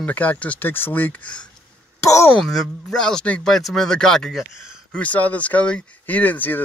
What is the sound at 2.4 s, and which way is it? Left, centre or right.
Speech, centre.